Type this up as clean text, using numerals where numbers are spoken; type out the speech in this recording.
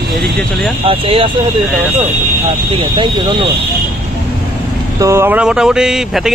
এদিক দিয়ে চলে যান। আচ্ছা, এই রাস্তার সাথে যেতে হবে তো? আচ্ছা ঠিক আছে, thank you, ধন্যবাদ। তো আমরা মোটামুটি।